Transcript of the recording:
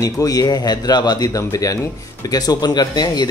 को। ये है हैदराबादी दम बिरयानी। तो कैसे ओपन करते हैं ये।